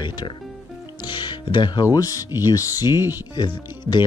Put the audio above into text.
The hose you see there.